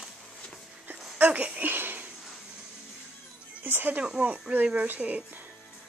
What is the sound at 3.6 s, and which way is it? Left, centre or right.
Speech, right.